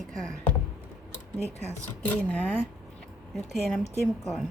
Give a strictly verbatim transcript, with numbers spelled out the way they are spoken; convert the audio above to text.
ค่ะ นี่ค่ะสุกี้นะ เดี๋ยวเทน้ำจิ้มก่อน